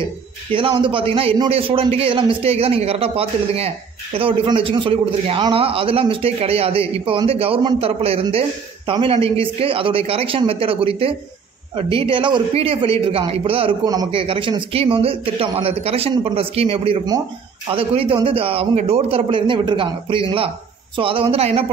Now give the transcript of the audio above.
இதெல்லாம் வந்து பார்த்தீங்கன்னா என்னுடைய ஸ்டூடெண்ட்டுக்கே இதெல்லாம் மிஸ்டேக் தான், நீங்கள் கரெக்டாக பார்த்து எழுதுங்க, ஏதோ ஒரு டிஃப்ரெண்ட் வச்சுக்கோன்னு சொல்லி கொடுத்துருக்கேன். ஆனால் அதெல்லாம் மிஸ்டேக் கிடையாது. இப்போ வந்து கவர்மெண்ட் தரப்பில் இருந்து தமிழ் அண்ட் இங்கிலீஷ்க்கு அதோடைய கரெக்ஷன் மெத்தடை குறித்து டீட்டெயிலாக ஒரு பிடிஎஃப் வெளியிட்டிருக்காங்க. இப்படி தான் இருக்கும் நமக்கு கரெக்ஷன் ஸ்கீம் வந்து திட்டம், அந்த கரெக்ஷன் பண்ணுற ஸ்கீம் எப்படி இருக்குமோ அதை குறித்து வந்து அவங்க டோர் தரப்புல இருந்தே விட்டுருக்காங்க. புரியுதுங்களா? ஸோ அதை வந்து நான் என்ன